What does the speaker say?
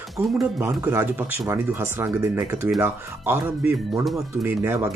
කොහොම වුණත් භානුක රාජපක්ෂ වනිදු හසරංග දෙන්න එකතු වෙලා ආරම්භයේ මොනවත් උනේ නෑ වගේ.